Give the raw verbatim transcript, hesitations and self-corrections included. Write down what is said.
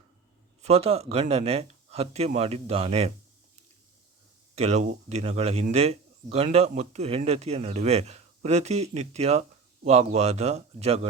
ಸ್ವತಃ ಗಂಡನೇ ಹತ್ಯೆ ಮಾಡಿದ್ದಾನೆ. ಕೆಲವು ದಿನಗಳ ಹಿಂದೆ ಗಂಡ ಮತ್ತು ಹೆಂಡತಿಯ ನಡುವೆ ಪ್ರತಿನಿತ್ಯ ವಾಗ್ವಾದ, ಜಗಳ.